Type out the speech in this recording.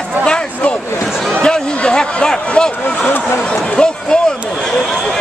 Guard, go. Get him the half guard. Come on. Go forward, man.